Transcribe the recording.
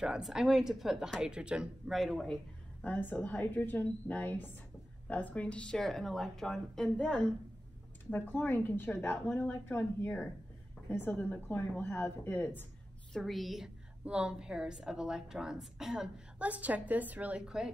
I'm going to put the hydrogen right away. So the hydrogen, nice. That's going to share an electron. And then the chlorine can share that one electron here. And so then the chlorine will have its 3 lone pairs of electrons. Let's check this really quick.